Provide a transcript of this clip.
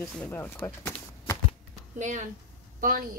Do something about it quick. Man, Bonnie.